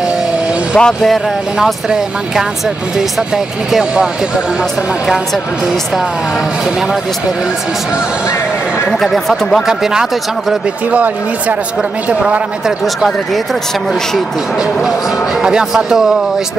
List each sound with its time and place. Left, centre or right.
0.7 s speech: centre
9.0 s speech: centre
10.9 s speech: right
12.1 s speech: centre
15.4 s speech: centre